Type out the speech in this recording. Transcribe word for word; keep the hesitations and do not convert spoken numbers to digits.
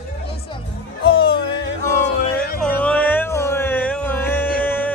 ओए ओए ओए ओए ओए।